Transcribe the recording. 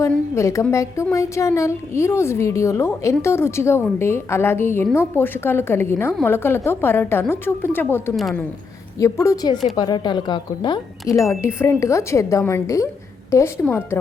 Welcome back to my channel. ఈరోజు వీడియోలో ఎంతో రుచిగా ఉండే అలాగే ఎన్నో పోషకాలు కలిగిన మొలకలతో పరోటాను చూపించబోతున్నాను. ఎప్పుడూ చేసే పరోటాలు కాకుండా ఇలా డిఫరెంట్గా చేద్దామండి. టేస్ట్ మాత్రం.